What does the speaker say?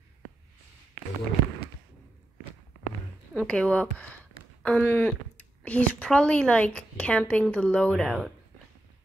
Okay, well, he's probably like camping the loadout.